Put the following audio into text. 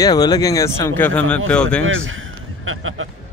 Yeah, we're looking at some government buildings.